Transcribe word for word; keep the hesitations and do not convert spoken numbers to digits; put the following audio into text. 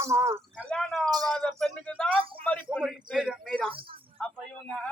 ஆமா. கல்யாணம் ஆகாத பெண்ணுக்கு தான் குமரி பொண்ணு பேரு. மெய்தான். அப்ப இவங்க.